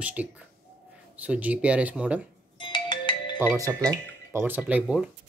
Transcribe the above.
Stick. So GPRS modem, power supply board.